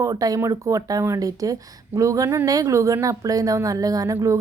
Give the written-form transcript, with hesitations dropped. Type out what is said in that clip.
Time എടുക്കും ഒട്ടാൻ വേണ്ടിയിട്ട്. Glue ഗണ്ണുണ്ടെങ്കിൽ glue gun apply ചെയ്യുന്നതാവും നല്ലത്. കാരണം ഗ്ലൂ